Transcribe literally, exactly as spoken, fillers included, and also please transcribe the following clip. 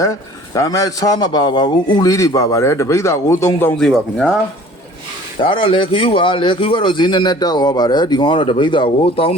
ဒါမဲ့ဆားမပါပါဘူးဥလေးတွေပါပါတယ်တပိဿာကိုသုံးသောင်းဈေးပါခင်ဗျာ။ဒါကတော့လေခယူပါလေခယူကတော့ဈေးနည်းနည်းတက်သွားပါတယ်ဒီကောင်ကတော့တပိဿာကို။